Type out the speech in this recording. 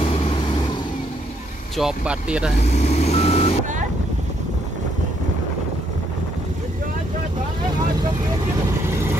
ជាប់បាត់ទៀតហើយ។